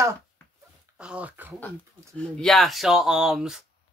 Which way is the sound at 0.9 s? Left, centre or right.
Centre.